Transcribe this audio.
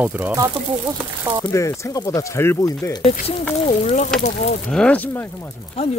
나오더라. 나도 보고 싶다. 근데 생각보다 잘 보인대. 내 친구 올라가다가 거짓말 좀 하지 마. 아니.